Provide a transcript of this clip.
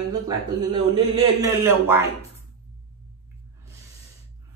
Look like a little white.